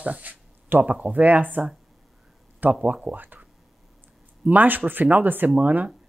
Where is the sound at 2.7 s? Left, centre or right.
Right.